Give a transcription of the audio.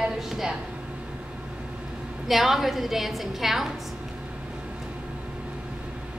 Step. Now I'll go through the dance in counts.